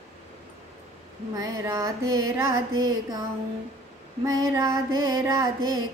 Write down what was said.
मैं राधे राधे गाऊं, मैं राधे राधे।